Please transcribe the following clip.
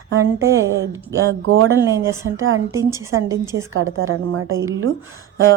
అంటే గోడల్ని ఏం చేస్తారంటే అంటించేసి అంటించేసి కడతారనమాట ఇల్లు.